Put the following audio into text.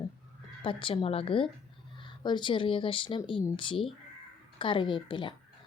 പച്ചമുളക്, ഒരു ചെറിയ കഷ്ണം ഇഞ്ചി, കറിവേപ്പില.